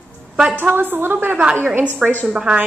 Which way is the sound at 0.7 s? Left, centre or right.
Right.